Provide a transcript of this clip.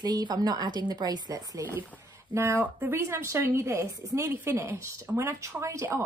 Sleeve, I'm not adding the bracelet sleeve. Now, the reason I'm showing you this is nearly finished, and when I've tried it on,